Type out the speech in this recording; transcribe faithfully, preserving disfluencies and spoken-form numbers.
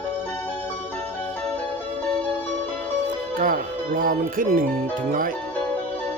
ก็รอมันขึ้นหนึ่งถึงร้อย